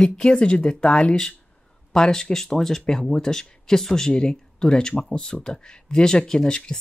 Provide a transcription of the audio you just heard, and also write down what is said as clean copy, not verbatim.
Riqueza de detalhes para as questões e as perguntas que surgirem durante uma consulta. Veja aqui na